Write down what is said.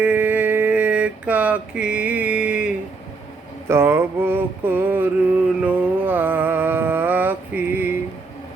একাকী তব করুণ আখি।